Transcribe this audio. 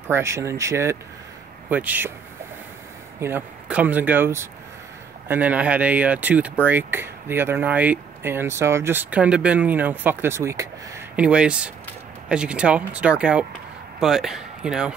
Depression and shit, which, you know, comes and goes. And then I had a tooth break the other night, and so I've just kind of been, you know, fuck this week. Anyways, as you can tell, it's dark out, but, you know,